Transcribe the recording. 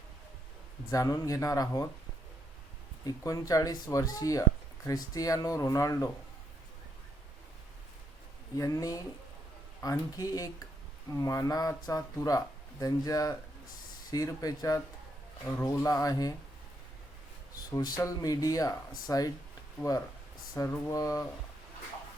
जाणून घेणार आहोत. 39 वर्षीय ख्रिस्टियानो रोनाल्डो यांनी आणखी एक मानाचा तुरा त्यांच्या शिरपेचात रोवला आहे. सोशल मीडिया साईटवर सर्व.